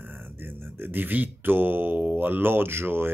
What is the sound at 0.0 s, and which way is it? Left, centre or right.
Mantra, right.